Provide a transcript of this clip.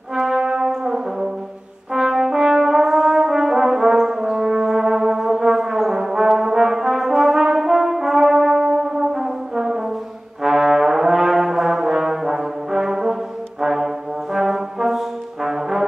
(no speech)